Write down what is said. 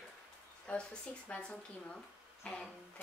I was for 6 months on chemo, and.